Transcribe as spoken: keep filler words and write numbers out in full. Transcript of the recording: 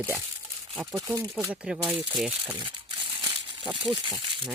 А потім позакриваю кришками. Капуста.